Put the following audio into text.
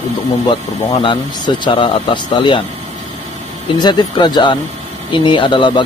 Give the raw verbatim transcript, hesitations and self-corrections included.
Untuk membuat permohonan secara atas talian. Inisiatif kerajaan ini adalah.